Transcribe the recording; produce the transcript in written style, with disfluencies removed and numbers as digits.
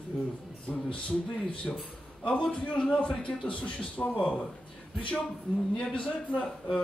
Были суды и все. А вот в Южной Африке это существовало. Причем не обязательно.